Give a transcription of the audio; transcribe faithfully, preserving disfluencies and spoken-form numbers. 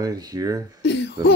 Right here, the